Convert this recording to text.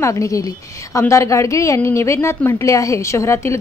मागणी केली. आमदार गाडगीळ यांनी निवेदनात म्हटले आहे, शहरातील